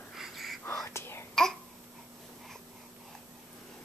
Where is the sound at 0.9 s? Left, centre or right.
Left.